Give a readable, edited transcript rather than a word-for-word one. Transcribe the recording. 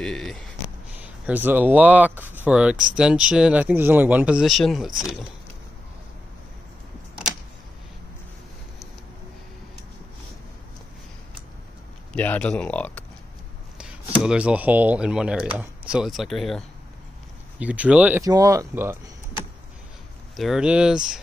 Here's a lock for extension. I think there's only one position. Let's see. Yeah, it doesn't lock. So there's a hole in one area. So it's like right here. You could drill it if you want, but there it is.